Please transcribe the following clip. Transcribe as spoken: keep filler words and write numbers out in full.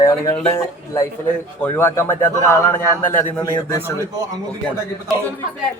മലയാളികളുടെ ലൈഫിൽ ഒഴിവാക്കാൻ പറ്റാത്ത ഒരാളാണ് ഞാൻ എന്നല്ലേ അതിൽ നിന്ന് നീ ഉദ്ദേശിച്ചത്? ഓക്കെയാണ്.